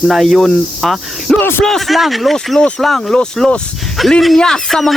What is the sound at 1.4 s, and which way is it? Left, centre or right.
Speech, left.